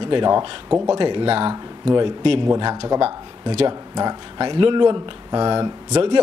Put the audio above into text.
Những người đó cũng có thể là người tìm nguồn hàng cho các bạn, được chưa? Đó. Hãy luôn luôn giới thiệu.